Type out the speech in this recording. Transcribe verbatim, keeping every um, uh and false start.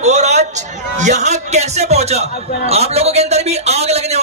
और आज यहाँ कैसे पहुंचा। आप लोगों के अंदर भी आग लगने।